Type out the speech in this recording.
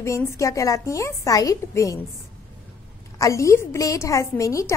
Veins क्या कहलाती हैं? Side veins. A leaf blade has many